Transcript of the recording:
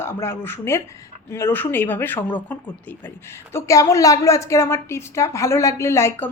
আমরা রসুন এইভাবে সংরক্ষণ করতেই পারি। তো কেমন লাগলো আজকের আমার টিপসটা? ভালো লাগলে লাইক, কমেন্ট।